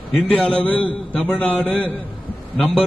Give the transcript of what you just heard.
இந்திய அளவில் தமிழ்நாடு நம்பர்.